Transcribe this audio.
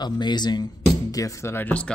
Amazing gift that I just got.